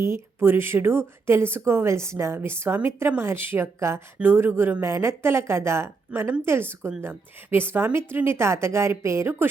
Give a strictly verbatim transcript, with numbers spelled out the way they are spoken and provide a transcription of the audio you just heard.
పురుషుడు తెలుసుకోవలసిన విశ్వామిత్ర మహర్షి యొక్క నూరుగురు మేనత్తల కథ మనం తెలుసుకుందాం. విశ్వామిత్రుని తాతగారి పేరు.